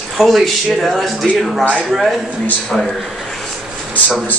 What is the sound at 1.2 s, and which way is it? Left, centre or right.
Speech, left.